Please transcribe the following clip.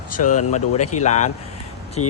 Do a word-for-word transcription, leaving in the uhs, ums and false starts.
เชิญมาดูได้ที่ร้าน ที